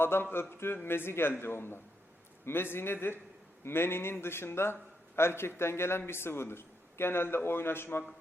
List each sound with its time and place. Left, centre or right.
0.0 s a man's voice: left